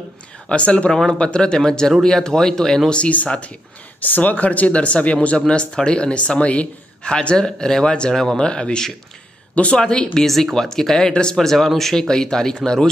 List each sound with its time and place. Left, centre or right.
0.5 s speech: left; by 2.9 s centre
4.0 s speech: left
7.0 s speech: left
10.2 s speech: centre